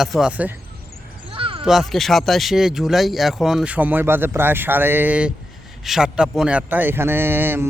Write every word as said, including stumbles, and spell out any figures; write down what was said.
গাছও আছে। তো আজকে সাতাশে জুলাই, এখন সময় বাজে প্রায় সাড়ে সাতটা পৌনে আটটা। এখানে।